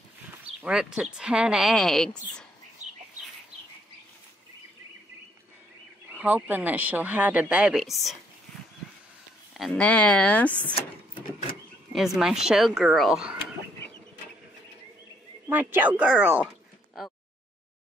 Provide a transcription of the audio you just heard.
We're up to 10 eggs. Hoping that she'll have the babies. And this is my showgirl. My showgirl. Oh.